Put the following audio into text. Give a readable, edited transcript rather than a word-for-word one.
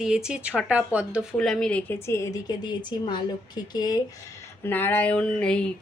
দিয়েছি, 6টা পদ্ম ফুল আমি রেখেছি। এদিকে দিয়েছি মা লক্ষ্মীকে, নারায়ণ এই।